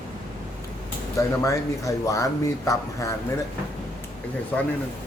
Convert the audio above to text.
ไดนาไมต์มีไข่หวานมีตับห่านไหมเนี่ย เป็นไข่ซ้อนนิดนึง